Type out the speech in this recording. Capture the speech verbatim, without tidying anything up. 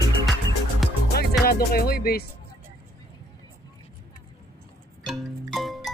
Ay, sarado kayo, Huwebes.